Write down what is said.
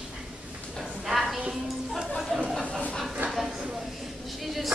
That means? She just